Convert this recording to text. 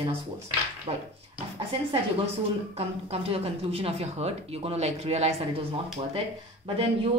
Of Swords, right? I sense that you're going to soon come to a conclusion of your hurt. You're going to like realize that it was not worth it. But then you